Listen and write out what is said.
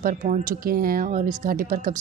पर पहुंच चुके हैं और इस घाटी पर कब्जा।